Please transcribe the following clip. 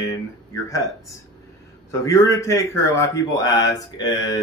In your pets. So if you were to take her, a lot of people ask is,